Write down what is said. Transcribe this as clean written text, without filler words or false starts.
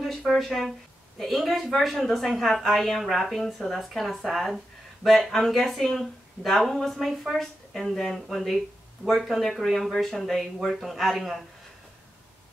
English version. The English version doesn't have I.N rapping, so that's kind of sad. But I'm guessing that one was my first, and then when they worked on their Korean version, they worked on adding a